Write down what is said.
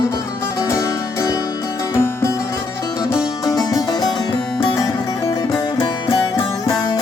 (no speech)